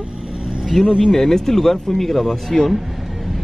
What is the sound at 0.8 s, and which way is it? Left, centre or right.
Speech, right.